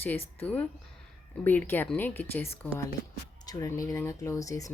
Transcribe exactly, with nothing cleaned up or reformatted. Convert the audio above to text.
చేస్తూ బీడ్ క్యాప్ని ఎక్కించేసుకోవాలి. చూడండి, ఈ విధంగా క్లోజ్ చేసిన.